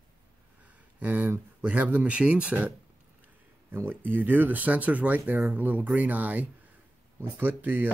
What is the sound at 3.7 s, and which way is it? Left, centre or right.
Speech, right.